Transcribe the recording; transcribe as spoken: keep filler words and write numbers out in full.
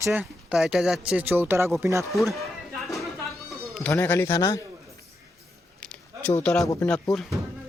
তা এটা যাচ্ছে চৌতারা গোপীনাথপুর, ধনেখালি থানা, চৌতারা গোপীনাথপুর।